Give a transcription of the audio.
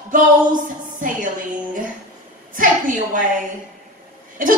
Goes sailing. Take me away into